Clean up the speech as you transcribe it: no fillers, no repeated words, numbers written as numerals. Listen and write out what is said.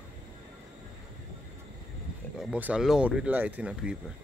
The bus are load with light, you know, people.